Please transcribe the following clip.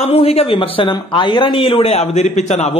സാമൂഹിക വിമർശനം ഐറണിയിലൂടെ അവതരിപ്പിച്ച.